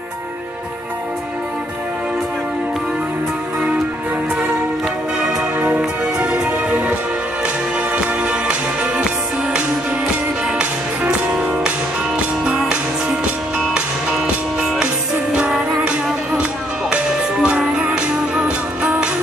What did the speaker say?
입술에